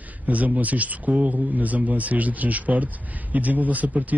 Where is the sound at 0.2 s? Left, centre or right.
Right.